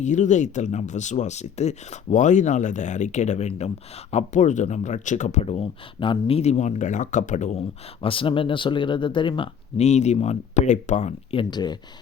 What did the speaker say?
இருதயத்தில் நாம் விசுவாசித்து வாயினால் அதை அறிக்கையிட வேண்டும். அப்பொழுது நாம் ரட்சிக்கப்படுவோம், நான் நீதிமான்கள் ஆக்கப்படுவோம். வசனம் என்ன சொல்கிறது தெரியுமா? நீதிமான் பிழைப்பான் என்று.